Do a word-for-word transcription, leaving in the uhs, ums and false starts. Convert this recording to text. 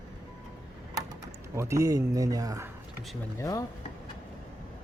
어디에 있느냐, 잠시만요.